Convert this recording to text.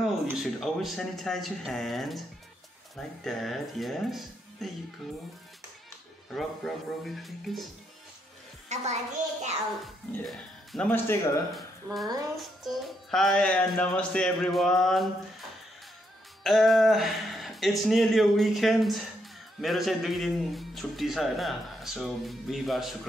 You should always sanitize your hands like that, yes? There you go. Rub, rub, rub your fingers. Yeah. Namaste, गर। Namaste. Hi and namaste everyone. It's nearly a weekend. मेरो चाहिँ 2 दिन छुट्टी छ होइन, सो बिहिबार शुक्रबार।